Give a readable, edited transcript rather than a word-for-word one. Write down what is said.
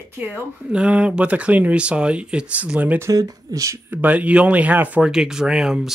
Too. No, with a clean reinstall, it's limited, but you only have 4 gigs RAM.